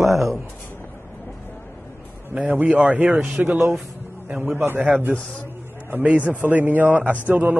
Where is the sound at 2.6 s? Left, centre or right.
Right.